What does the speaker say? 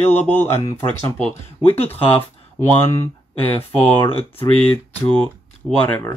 And for example, we could have 1, 4, 3, 2, whatever.